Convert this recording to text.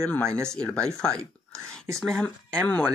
m minus 8/5। इसमें हम m वाले।